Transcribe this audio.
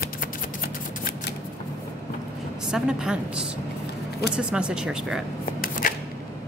Seven of Pents. What's this message here, Spirit?